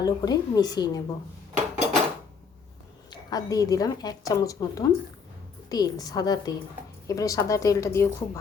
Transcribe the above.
ভালো করে মিশিয়ে নেব। আর দিয়ে দিলাম 1 চামচ মতন তেল, সাদা তেল। এবারে সাদা তেলটা দিয়ে খুব